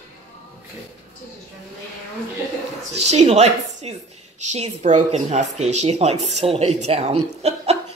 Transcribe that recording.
Okay. She's just trying to lay down. Yeah, She's broken husky. She likes to lay down.